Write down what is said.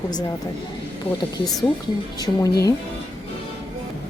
Взяти по такій сукні, чому ні?